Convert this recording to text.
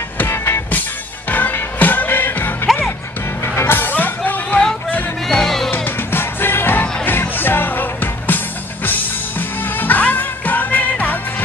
Hit it! I want the world to know. I'm coming out.